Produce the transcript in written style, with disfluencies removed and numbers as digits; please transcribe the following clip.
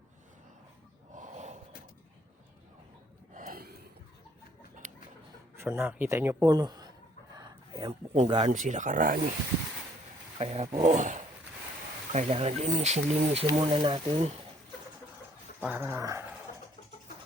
So nakita nyo po, no? Ayan po kung gaano sila karami. Kaya po, kailangan linisin-linisin muna natin para.